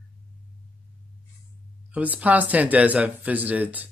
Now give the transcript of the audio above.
Over the past 10 days, I've visited